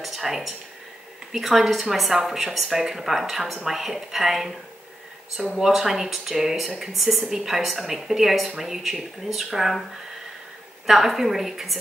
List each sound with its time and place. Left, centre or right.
0.0 s speech: centre
5.4 s a woman's voice: centre
5.7 s speech: centre
10.9 s speech: centre